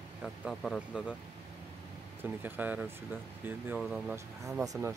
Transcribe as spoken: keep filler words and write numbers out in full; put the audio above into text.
Katta apparatlarda tunuka qayiruvchilar keldi, yordamlashib hammasini.